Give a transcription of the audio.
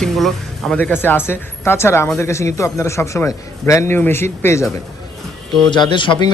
মেশিনগুলো আমাদের কাছে আছে। তাছাড়া আমাদের কাছে কিন্তু আপনারা সবসময় brand new machine পেয়ে যাবেন। তো যাদের শপিং